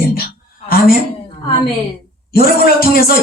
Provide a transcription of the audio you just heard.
된다. 아멘. 아멘. 여러분을 통해서.